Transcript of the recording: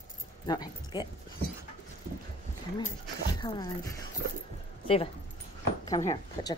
No, get. Come here. Put your collar on. Ziva, come here. Put your